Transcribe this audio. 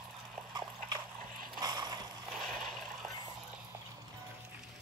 (no speech)